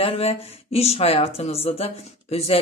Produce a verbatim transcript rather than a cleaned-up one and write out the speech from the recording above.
Ve iş hayatınızda da özel.